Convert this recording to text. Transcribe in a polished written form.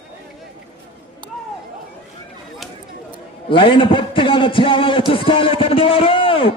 Line పూర్తిగా వచ్చి కావాలి, చూసుకోవాలి కమిటీ వారు.